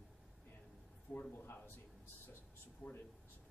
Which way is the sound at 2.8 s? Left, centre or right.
Left.